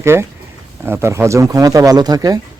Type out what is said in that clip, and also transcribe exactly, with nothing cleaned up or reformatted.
তার হজম ক্ষমতা ভালো থাকে।